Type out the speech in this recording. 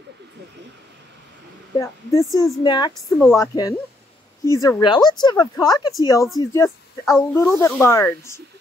Yeah, this is Max the Moluccan. He's a relative of cockatiels. He's just a little bit large.